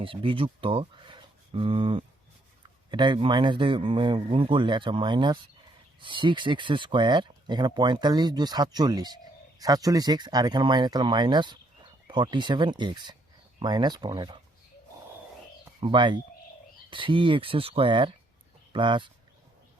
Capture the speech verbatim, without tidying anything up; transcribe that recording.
বিযুক্ত উম, এটা মাইনাস দিয়ে উম, গুণ করলে আচ্ছা minus six x square এখানে পঁয়তাল্লিশ দুই সাতচল্লিশ সাতচল্লিশ এক্স আর এখানে মাইনাস তাহলে minus forty seven x minus পনেরো by three x square plus.